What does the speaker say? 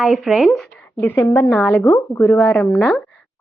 Hi friends, December 4 గురువారంన.